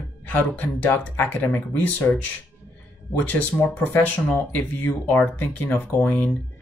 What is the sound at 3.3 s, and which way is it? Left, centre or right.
Speech, left.